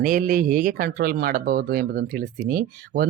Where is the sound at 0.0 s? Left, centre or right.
Right.